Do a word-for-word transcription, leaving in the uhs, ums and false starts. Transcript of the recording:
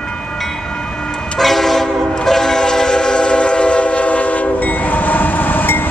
(no speech)